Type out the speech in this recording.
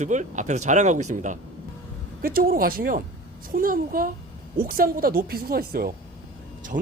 모습을 앞에서 자랑하고 있습니다. 끝쪽으로 가시면 소나무가 옥상보다 높이 솟아 있어요.